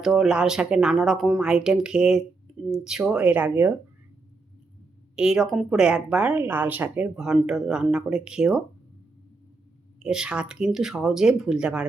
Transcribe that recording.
তো লাল শাকের নানা রকম আইটেম খেয়েছো এর আগেও, এই রকম করে একবার লাল শাকের ঘন্ট রান্না করে খেয়েও, এর স্বাদ কিন্তু সহজে ভুলতে পারবে।